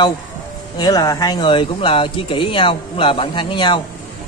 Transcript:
Nghĩa là hai người cũng là tri kỷ với nhau, cũng là bạn thân với nhau.